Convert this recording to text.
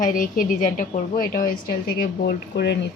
রেখে ডিজাইনটা করব। এটাও স্টাইল থেকে বোল্ড করে নিচ্ছি।